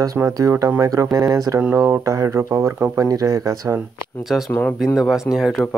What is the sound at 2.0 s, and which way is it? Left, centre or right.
Speech, right.